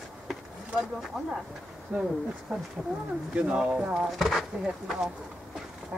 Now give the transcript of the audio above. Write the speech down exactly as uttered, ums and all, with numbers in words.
War doch anders. So, jetzt kannst du. Genau. Ja, wir hätten auch.